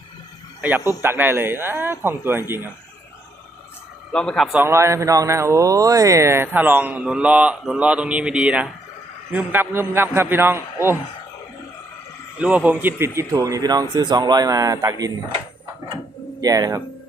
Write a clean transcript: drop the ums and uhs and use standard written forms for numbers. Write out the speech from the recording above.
ขยับปุ๊บตักได้เลยคล่องตัวจริงๆครับ ลองไปขับ200นะพี่น้องนะ โอ้ย ถ้าลองหนุนล้อตรงนี้ไม่ดีนะ งึมงับงึมงับครับพี่น้อง โอ้ ไม่รู้ว่าผมคิดผิดคิดถูกนี่พี่น้องซื้อ200มาตักดิน แย่เลยครับ